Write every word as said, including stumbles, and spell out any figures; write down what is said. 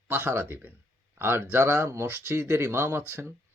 পাহারা দিবেন। আর যারা মসজিদের ইমাম আছেন,